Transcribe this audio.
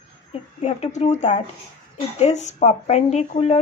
We have to prove that it is perpendicular.